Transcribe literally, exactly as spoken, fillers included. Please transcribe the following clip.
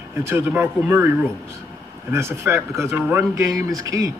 until DeMarco Murray rolls. And that's a fact because the run game is key.